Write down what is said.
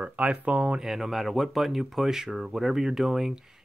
iPhone, and no matter what button you push or whatever you're doing,